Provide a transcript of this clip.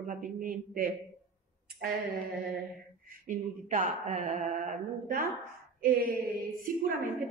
Probabilmente in nudità nuda, e sicuramente.